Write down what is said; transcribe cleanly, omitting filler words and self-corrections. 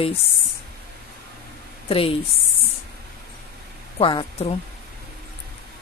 2, 3, 4.